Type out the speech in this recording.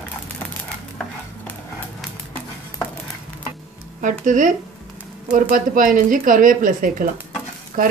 அடுத்தது ஒரு 10-15 கருவேப்பிலை சேர்க்கலாம்.